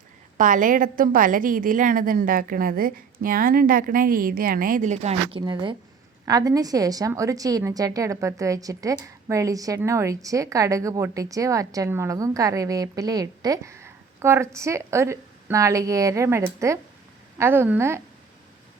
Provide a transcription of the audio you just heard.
പലയിടത്തും പല രീതിയിലാണ് ഇത് ഉണ്ടാക്കുന്നത്. ഞാൻ ഉണ്ടാക്കുന്ന രീതിയാണ് ഇതിൽ കാണിക്കുന്നത്. അതിനുശേഷം ഒരു ചീനച്ചട്ടി അടുപ്പത്ത് വെച്ചിട്ട് വെളിച്ചെണ്ണ ഒഴിച്ച് കടുക് പൊട്ടിച്ച് വറ്റൽമുളകും കറിവേപ്പില ഇട്ട് കുറച്ച് ഒരു നാളികേരമെടുത്ത് അതൊന്ന്.